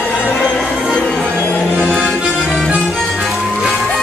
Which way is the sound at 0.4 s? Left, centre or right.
Centre.